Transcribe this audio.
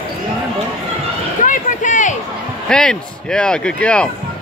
Go, Brookie! Hands. Yeah, good girl.